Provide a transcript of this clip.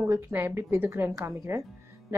உங்களுக்கு நான் எப்படி பிதுக்குறேன்னு காமிக்கிறேன்.